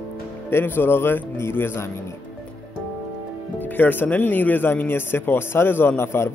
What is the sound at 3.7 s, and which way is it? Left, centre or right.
Speech, left.